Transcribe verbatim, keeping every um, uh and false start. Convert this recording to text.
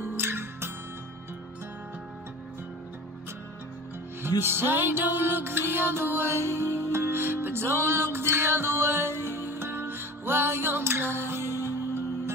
You say don't look the other way, but don't look the other way while you're mine.